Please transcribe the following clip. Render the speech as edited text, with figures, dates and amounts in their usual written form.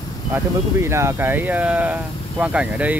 Thưa quý vị là cái quang cảnh ở đây.